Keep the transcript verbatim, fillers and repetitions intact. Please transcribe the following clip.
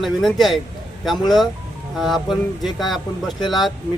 विनंती आहे. त्यामुळं अ, आपण जे काय आपण बसलेला आहात मी.